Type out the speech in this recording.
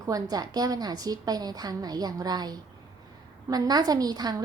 ควรจะแก้ปัญหาชีวิตไปในทางไหนอย่างไร มันน่าจะมีทาง